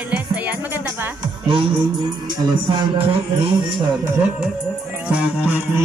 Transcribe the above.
Wireless. Ayan, maganda ba? Hey, sound check, hey, sound check. Sound check.